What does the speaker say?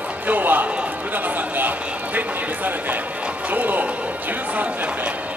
今日は福永さんが天に召されてちょうど13年目。